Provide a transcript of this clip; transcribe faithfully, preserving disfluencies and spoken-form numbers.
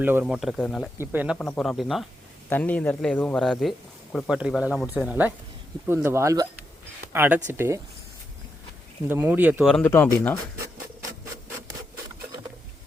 உள்ள ஒரு மோட்டர் இருக்கிறதுனால இப்போ என்ன பண்ண போகிறோம் அப்படின்னா, தண்ணி இந்த இடத்துல எதுவும் வராது. குளிப்பாற்றி வேலையெல்லாம் முடிச்சதுனால இப்போ இந்த வால்வை அடைச்சிட்டு இந்த மூடியை திறந்துட்டோம் அப்படின்னா.